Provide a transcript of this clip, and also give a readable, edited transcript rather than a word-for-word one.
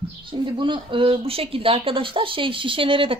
Şimdi bunu bu şekilde arkadaşlar şişelere de